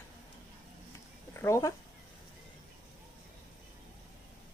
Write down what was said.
Roja.